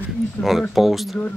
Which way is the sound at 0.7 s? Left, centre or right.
Centre.